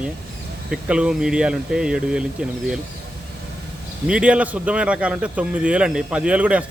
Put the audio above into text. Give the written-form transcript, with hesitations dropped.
పిక్కలు మీడియాలు ఉంటే 7,000 నుంచి 8,000. మీడియాలో శుద్ధమైన రకాలు ఉంటే 9,000 అండి, 10,000 కూడా.